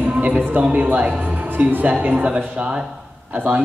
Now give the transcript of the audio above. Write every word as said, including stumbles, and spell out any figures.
If it's gonna be like two seconds of a shot, as long